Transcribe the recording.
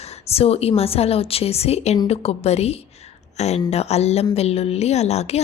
So ఈ మసాలా వచ్చేసి ఎండు కొబ్బరి అండ్ అల్లం వెల్లుల్లి అలాగే.